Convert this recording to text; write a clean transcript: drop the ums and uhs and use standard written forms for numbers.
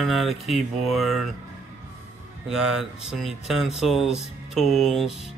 Not a keyboard. We got some utensils, tools.